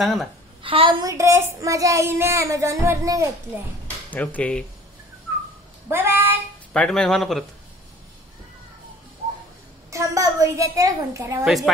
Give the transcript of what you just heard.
सांगा ना. हा मी ड्रेस माझ्या आईने अमेझॉन वरने घेतलाय. Okay. Bye bye. Spiderman व्हा ना परत. थांबा, वैद्याला फोन करा.